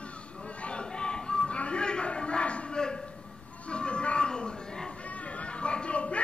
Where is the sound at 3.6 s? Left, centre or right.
Left.